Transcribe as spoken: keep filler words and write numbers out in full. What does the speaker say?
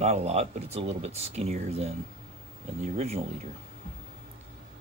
Not a lot, but it's a little bit skinnier than, than the original leader.